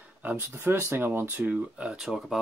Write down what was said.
So the first thing I want to talk about